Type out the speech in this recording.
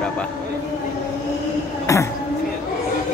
Berapa?